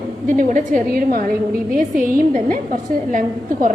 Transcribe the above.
ഇതിന്റെ കൂടെ ചെറിയൊരു മാലയും കൂടി ഇതേ സെയിം തന്നെ കുറച്ച് ലെങ്ത്.